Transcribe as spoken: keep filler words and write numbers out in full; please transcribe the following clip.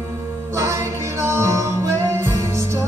Like it always does.